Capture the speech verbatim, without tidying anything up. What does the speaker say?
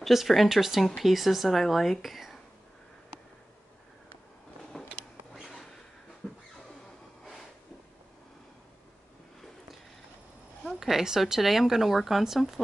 Just for interesting pieces that I like. Okay, so today I'm gonna work on some